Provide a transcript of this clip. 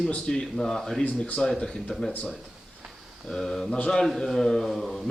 Цінностей на різних сайтах, інтернет-сайтах. На жаль,